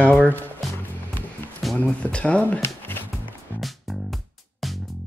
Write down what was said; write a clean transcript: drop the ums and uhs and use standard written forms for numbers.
Shower, one with the tub.